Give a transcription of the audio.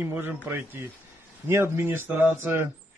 Не можем пройти. Ни администрация.